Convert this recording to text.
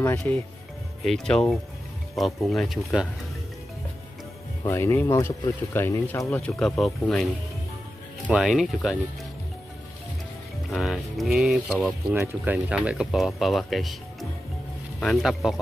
Masih hijau, bawa bunga juga. Wah, ini mau seprut juga ini, insya Allah juga bawa bunga ini. Wah, ini juga ini. Nah, ini bawa bunga juga ini sampai ke bawah-bawah guys. Mantap pokoknya.